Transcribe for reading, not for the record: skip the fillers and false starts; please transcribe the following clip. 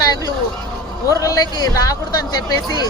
నాయకులు ఊర్లలోకి రాకూడదని చెప్పేసి.